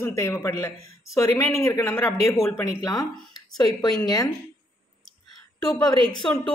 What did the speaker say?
தேவைப்படல. So remaining இருக்க number அப்படியே hold பண்ணிக்கலாம். ஸோ இப்போ இங்கே 2 பவர் எக்ஸும் 2.